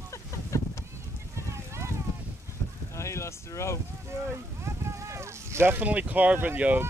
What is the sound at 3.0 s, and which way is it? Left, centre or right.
Boat, left.